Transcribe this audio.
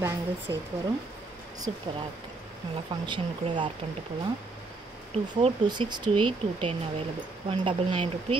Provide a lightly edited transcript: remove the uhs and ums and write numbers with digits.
Bangles சேர்த்து வரும். சூப்பராக இருக்குது. நல்லா ஃபங்க்ஷன் கூட வேர் பண்ணிட்டு போகலாம். 24, 26, 28, 210 available. 199 rupees.